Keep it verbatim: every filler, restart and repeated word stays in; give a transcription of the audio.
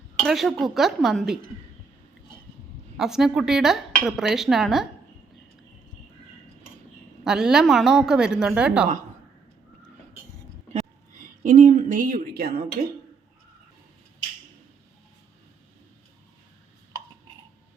Pressure cooker മന്തി അസ്നക്കുട്ടിയുടെ പ്രിപ്പറേഷനാണ്. നല്ല മണമൊക്കെ വരുന്നുണ്ട് കേട്ടോ. ഇനിയും നെയ്യ് ഒഴിക്കാൻ നോക്കി.